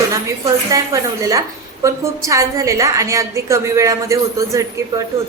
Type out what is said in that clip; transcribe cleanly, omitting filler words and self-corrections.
ना. मी first time बनवलेला, पण खूप छान झालेला आणि अगदी कमी वेळामध्ये होतो, झटकीपट होतो.